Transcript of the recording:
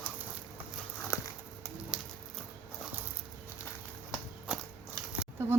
তো।